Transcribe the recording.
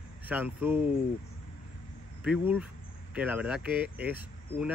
Sanzu Beowulf, que la verdad que es una